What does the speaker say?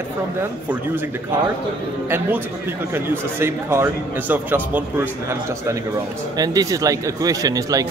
From them for using the card, and multiple people can use the same card instead of just one person having just standing around. And this is like a question, it's like